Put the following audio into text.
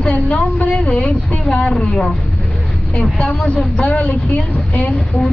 El nombre de este barrio. Estamos en Beverly Hills en